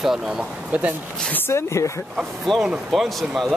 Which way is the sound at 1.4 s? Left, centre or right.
Left.